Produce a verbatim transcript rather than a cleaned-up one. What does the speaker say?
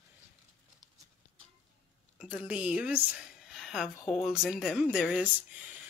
The leaves have holes in them. There is